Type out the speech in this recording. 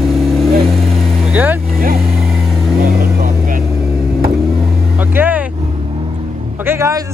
We good? Yeah. Okay. Okay, guys.